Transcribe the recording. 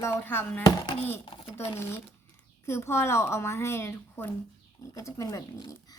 เราทำนะ นี่เป็นตัวนี้ คือพ่อเราเอามาให้นะทุกคนนี่ก็จะเป็นแบบนี้